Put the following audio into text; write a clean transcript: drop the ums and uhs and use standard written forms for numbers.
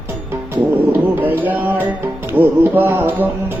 ஓருடையாள் ஒரு பாகம்.